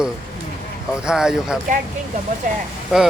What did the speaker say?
อ เขาท่าอยู่ครับ แกงกินกับบ่แซ่บ เออ